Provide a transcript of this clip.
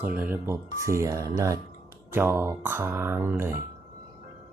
ก็เลยระบบเสียหน้า จอค้างเลย